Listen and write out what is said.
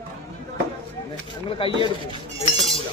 നിങ്ങൾ കയ്യെടുക്കും, പൈസ എടുക്കൂല.